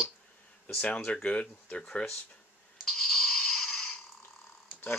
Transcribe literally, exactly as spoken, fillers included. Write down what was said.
The sounds are good. They're crisp. It's